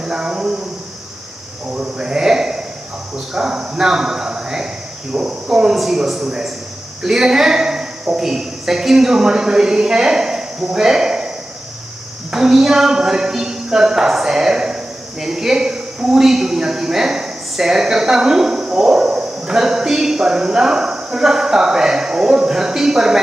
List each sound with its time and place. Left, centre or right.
0.0 s speech: centre
1.7 s a man's voice: centre
12.3 s speech: centre